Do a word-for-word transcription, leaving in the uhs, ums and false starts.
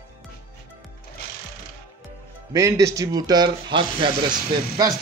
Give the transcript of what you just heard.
Main distributor हक fabrics पे best.